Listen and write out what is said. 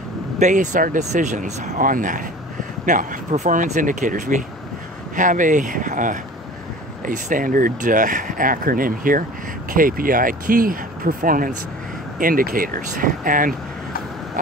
Base our decisions on that. Now, performance indicators. We have a standard acronym here, KPI, Key Performance Indicators. And